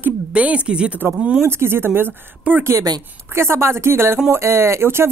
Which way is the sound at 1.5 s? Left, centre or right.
Right.